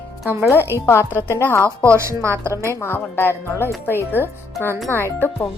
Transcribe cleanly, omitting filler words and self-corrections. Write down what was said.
നമ്മൾ ഈ പാത്രത്തിന്റെ ഹാഫ് പോർഷൻ മാത്രമേ മാവുണ്ടായിരുന്നുള്ളൂ. ഇപ്പോൾ ഇത് നന്നായിട്ട് പൊങ്ങി.